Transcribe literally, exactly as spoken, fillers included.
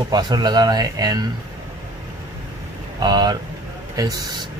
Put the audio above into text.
Password लगाना है N R S.